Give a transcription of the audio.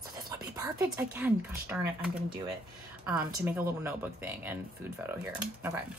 So this would be perfect. Again, gosh darn it, I'm gonna do it to make a little notebook thing and food photo here. Okay.